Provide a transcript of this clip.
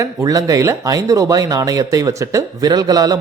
உள்ளங்கையில 5 ரூபாய் நாணயத்தை வச்சுட்டு விரல்களால